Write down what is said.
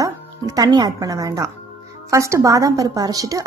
தண்ணி ஆட் பண்ண வேண்டாம். ஃபஸ்ட்டு பாதாம் பருப்பு அரைச்சிட்டு.